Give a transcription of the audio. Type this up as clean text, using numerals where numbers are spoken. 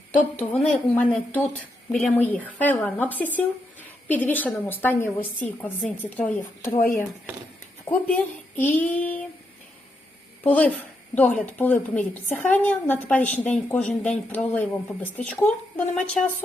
Тобто вони у мене тут біля моїх фаленопсисів, в підвішеному стані в ось цій корзинці троє вкупі, і полив, догляд полив по мірі підсихання. На теперішній день кожен день проливом по бистрячку, бо нема часу.